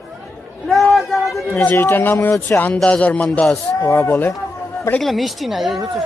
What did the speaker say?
এই যে এটার নামই হচ্ছে আন্দাজ আর মান্দাজ ওরা বলে, বাট এগুলো মিষ্টি না, এই হচ্ছে।